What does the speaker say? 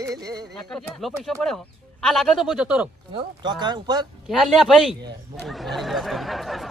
ઢગલો પૈસો પડ્યો. આ લાગે તો હું જતો રહું. ચોકન ઉપર. ક્યાં લે ભાઈ?